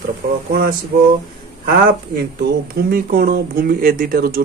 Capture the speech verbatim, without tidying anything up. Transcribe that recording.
କ୍ଷେତ୍ରଫଳ କ'ଣ ଆସିବ? Half into ଭୂମି କୋଣ, ଭୂମି ଏ ଦିଟାରୁ।